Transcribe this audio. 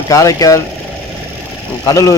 Karaikal, Cuddalore.